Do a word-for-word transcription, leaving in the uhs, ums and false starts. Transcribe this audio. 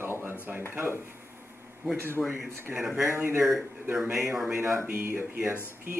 Unsigned code. Which is where you get scared. And apparently there there may or may not be a P S P.